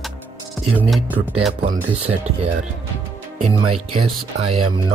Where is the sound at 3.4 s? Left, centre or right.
Right.